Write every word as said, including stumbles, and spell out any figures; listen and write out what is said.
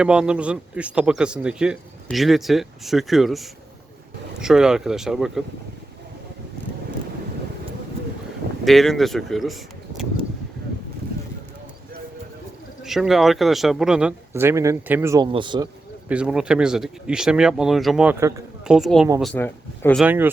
Bandımızın üst tabakasındaki jileti söküyoruz. Şöyle arkadaşlar bakın. Diğerini de söküyoruz. Şimdi arkadaşlar buranın zeminin temiz olması. Biz bunu temizledik. İşlemi yapmadan önce muhakkak toz olmamasına özen gösterin.